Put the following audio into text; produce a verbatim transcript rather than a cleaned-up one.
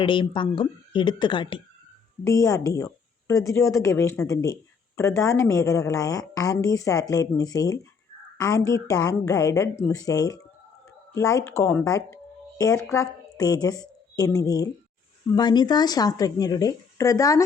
പങ്കും എടുത്തുകാട്ടി. D R D O പ്രതിരോധ ഗവേഷണത്തിന്റെ പ്രധാന മേഖലകളായ anti satellite missile, anti tank guided missile, light combat aircraft Tejas എന്നിവയിൽ വനിതാ ശാസ്ത്രജ്ഞരുടെ പ്രധാന.